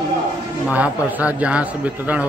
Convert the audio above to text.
महाप्रसाद जहाँ से वितरण।